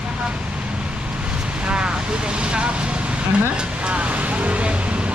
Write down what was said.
นะครับ ดูอย่างนี้ครับ อ่าฮะ อ่า